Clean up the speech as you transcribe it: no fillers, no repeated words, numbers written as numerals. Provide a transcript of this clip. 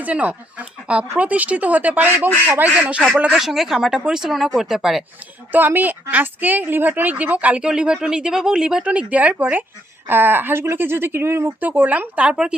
যেন প্রতিষ্ঠিত হতে পারে এবং সবাই যেন সফলতার সঙ্গে খামারটা পরিচালনা করতে পারে। তো আমি আজকে লিভার টনিক দিব, কালকেও লিভার টনিক দেবো এবং লিভার টনিক দেওয়ার পরে হাঁসগুলোকে যেহেতু কৃমি মুক্ত করলাম, তারপর কি